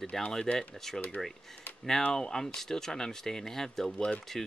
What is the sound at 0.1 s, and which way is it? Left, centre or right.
Speech, centre.